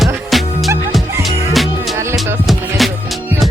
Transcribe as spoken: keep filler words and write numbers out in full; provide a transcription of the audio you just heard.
ಅಲ್ಲೇ ತೋರಿಸ್ತೀನಿ ಮನೇಲಿ.